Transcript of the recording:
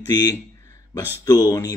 Bastoni.